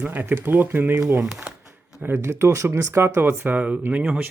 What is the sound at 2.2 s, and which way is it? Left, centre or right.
Speech, right.